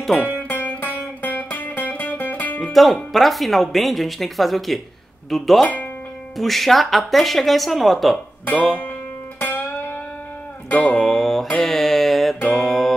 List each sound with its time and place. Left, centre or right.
0.5 s music: left
2.6 s speech: centre
8.5 s speech: left
9.4 s music: left
10.7 s music: left
11.0 s music: centre